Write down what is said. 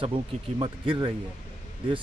सबों की कीमत गिर रही है। देश।